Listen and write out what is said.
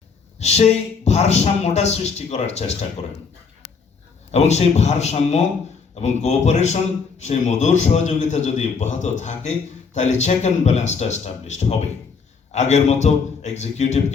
সেই ভারসাম্যটা সৃষ্টি করার চেষ্টা করেন এবং সেই ভারসাম্য এবং কোঅপারেশন, সেই মধুর সহযোগিতা যদি অব্যাহত থাকে, তাহলে চেক অ্যান্ড ব্যালেন্সটা এস্টাবলিশড হবে। আগের মতো এক্সিকিউটিভ।